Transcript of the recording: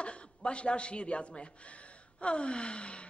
Başlar şiir yazmaya. Ah.